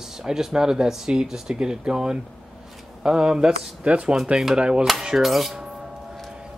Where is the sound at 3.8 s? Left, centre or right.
Right.